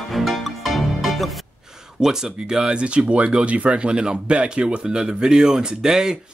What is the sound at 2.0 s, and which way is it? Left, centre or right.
Speech, centre.